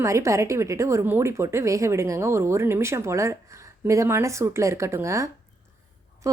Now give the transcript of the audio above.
மாதிரி பரட்டி விட்டுட்டு ஒரு மூடி போட்டு வேக விடுங்கங்க. ஒரு நிமிஷம் போல் மிதமான சூட்டில் இருக்கட்டுங்க. இப்போ